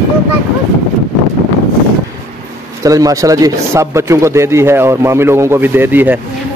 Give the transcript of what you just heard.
चलो जी माशाल्लाह जी, सब बच्चों को दे दी है और मामी लोगों को भी दे दी है।